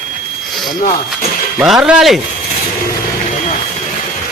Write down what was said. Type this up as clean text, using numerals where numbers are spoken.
മാറിനാളേ.